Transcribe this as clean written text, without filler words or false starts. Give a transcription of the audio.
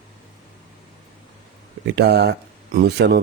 এটা মুসা।